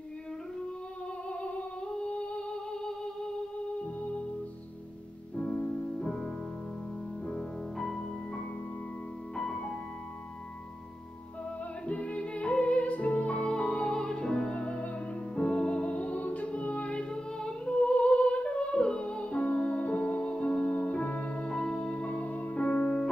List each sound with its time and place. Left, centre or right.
1.3 s music: left
5.3 s music: left; by 8.5 s centre
9.5 s music: centre
11.9 s music: left